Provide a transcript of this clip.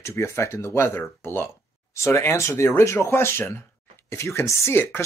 to be affecting the weather below. So to answer the original question, if you can see it